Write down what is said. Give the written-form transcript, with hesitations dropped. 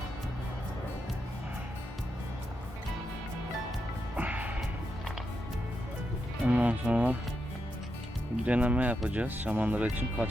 Ondan sonra bir deneme yapacağız. Şamandıra için kaç